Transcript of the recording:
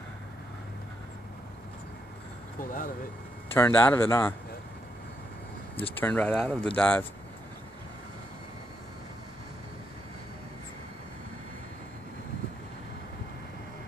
Pulled out of it. Turned out of it, huh? Yeah. Just turned right out of the dive.